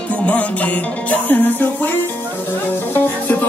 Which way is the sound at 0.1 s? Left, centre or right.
Centre.